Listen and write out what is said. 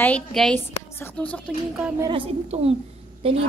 Right guys, saktong-sakto niyo yung camera. As in itong dali.